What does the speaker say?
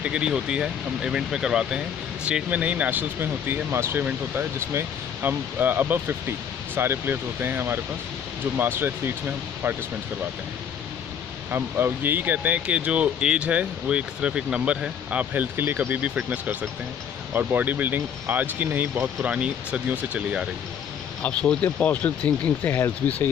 Category होती है, हम इवेंट में करवाते हैं, स्टेट में नहीं नेशनल्स में होती है। मास्टर इवेंट होता है जिसमें हम अबव 50 सारे प्लेयर्स होते हैं हमारे पास, जो मास्टर एथलीट्स में हम पार्टिसिपेंट्स करवाते हैं। हम यही कहते हैं कि जो एज है वो एक सिर्फ एक नंबर है, आप हेल्थ के लिए कभी भी फिटनेस कर सकते हैं और बॉडी बिल्डिंग आज की नहीं, बहुत पुरानी सदियों से चली आ रही है। आप सोचते हैं पॉजिटिव थिंकिंग से हेल्थ भी सही।